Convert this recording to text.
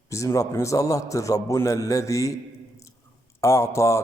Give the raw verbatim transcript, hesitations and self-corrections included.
Bizim Rabbimiz Allah'tır. Rabbunellezî a'ta.